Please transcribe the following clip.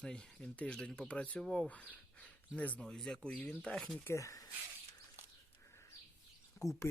Він тиждень попрацював. Не знаю, з якої він техніки. Купив.